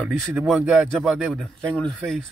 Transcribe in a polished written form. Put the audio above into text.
You see the one guy jump out there with the thing on his face?